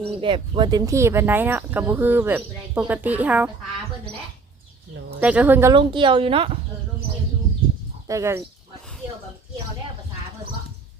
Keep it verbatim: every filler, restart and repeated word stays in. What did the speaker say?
แบบบ่เต็มที่ปานใดเนาะก็บ่คือแบบปกติเฮา ภาษาเพิ่นนั่นแหละ โดย แต่ก็เพิ่นก็ลงเกี่ยวอยู่เนาะ เออลงเกี่ยวอยู่ แต่ก็ มาเกี่ยวแบบเกี่ยวแล้วภาษาเพิ่นบ่